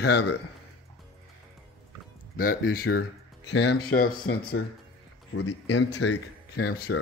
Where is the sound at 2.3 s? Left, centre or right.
Left.